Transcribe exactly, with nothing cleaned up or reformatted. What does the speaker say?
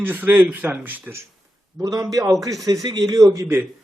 Sıraya yükselmiştir. Buradan bir alkış sesi geliyor gibi.